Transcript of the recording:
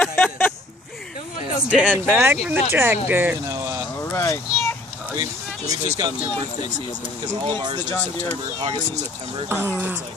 Stand back from the tractor. You know, All right. We've just gotten through birthday season because all of ours are September, August and September. It's like.